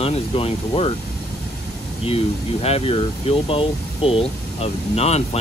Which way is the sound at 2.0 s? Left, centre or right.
Left.